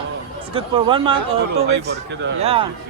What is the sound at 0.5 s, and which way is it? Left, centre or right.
Speech, centre.